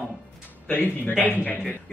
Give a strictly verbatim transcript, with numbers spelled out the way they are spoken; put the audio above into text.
dating 的 dating 感觉。